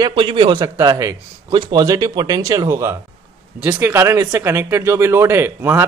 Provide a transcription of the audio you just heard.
या कुछ भी हो सकता है, कुछ पॉजिटिव पोटेंशियल होगा जिसके कारण इससे कनेक्टेड जो भी लोड है वहां।